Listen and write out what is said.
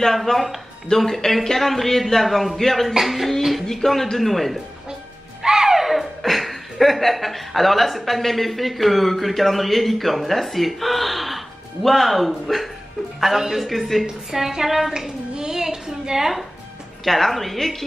L'Avent, donc un calendrier de l'Avent girly, licorne de Noël. Oui. Alors là, c'est pas le même effet que le calendrier licorne. Là, c'est waouh. Alors qu'est-ce que c'est? C'est un calendrier Kinder. Calendrier.